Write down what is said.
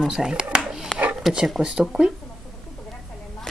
6. Poi c'è questo qui.